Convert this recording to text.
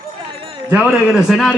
Y ahora en el escenario.